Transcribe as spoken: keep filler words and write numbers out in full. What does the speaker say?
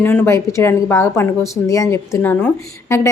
భయపించడానికి బాగా పనికొస్తుంది అని చెప్తున్నాను. నాకు.